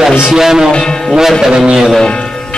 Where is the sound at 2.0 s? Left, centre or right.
Left.